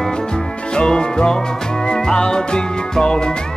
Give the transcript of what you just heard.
So drunk I'll be crawling.